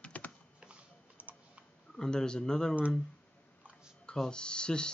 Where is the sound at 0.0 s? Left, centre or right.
Left.